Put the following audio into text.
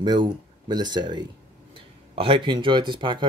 Milcery. I hope you enjoyed this pack